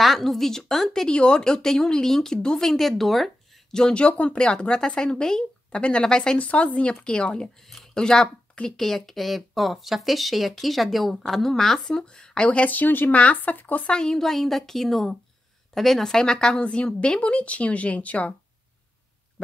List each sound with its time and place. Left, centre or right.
0.0 s speech: centre
1.0 s speech: left
2.3 s a woman's voice: left
2.6 s speech: centre
3.9 s a woman's voice: left
6.3 s a woman's voice: left; by 11.9 s centre
11.9 s a woman's voice: centre
12.4 s speech: left
13.1 s speech: left
13.8 s a woman's voice: centre
14.2 s speech: centre
16.5 s a woman's voice: left